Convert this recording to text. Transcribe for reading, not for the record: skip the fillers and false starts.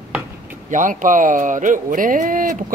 양파를 오래 볶아.